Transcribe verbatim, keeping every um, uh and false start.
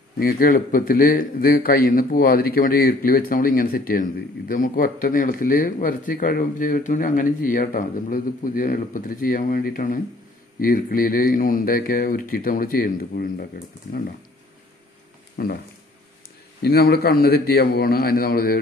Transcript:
നിങ്ങൾക്ക് എളുപ്പത്തിൽ ഇത് കയ്യിൽ നിന്ന് പോവാതിരിക്കാൻ വേണ്ടി ഈർക്കിളി വെച്ച് നമ്മൾ ഇങ്ങനെ സെറ്റ് ചെയ്യുന്നത്. ഇത് നമുക്ക് ഒറ്റ നീളത്തിൽ വരച്ച് കഴിവ് ചെയ്തിട്ടുണ്ടെങ്കിൽ അങ്ങനെ ചെയ്യാം കേട്ടോ. നമ്മളിത് പുതിയ എളുപ്പത്തിൽ ചെയ്യാൻ വേണ്ടിയിട്ടാണ് ഈർക്കിളിയിൽ ഇങ്ങനെ ഉണ്ടയൊക്കെ ഉരുട്ടിയിട്ട് നമ്മൾ ചെയ്യുന്നത്, പുഴി ഉണ്ടാക്കുക എളുപ്പത്തിൽ. കണ്ടോ കണ്ടോ. ഇനി നമ്മൾ കണ്ണ് സെറ്റ് ചെയ്യാൻ പോവാണ്. അതിന് നമ്മൾ.